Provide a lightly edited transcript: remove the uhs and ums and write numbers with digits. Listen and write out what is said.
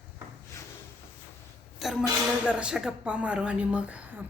तर म्हटलं जराशा गप्पा मारू आणि मग.